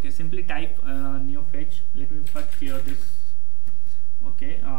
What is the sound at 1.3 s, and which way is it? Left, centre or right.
Speech, right.